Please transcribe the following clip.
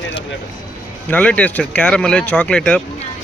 நல்ல taste, caramel, chocolate.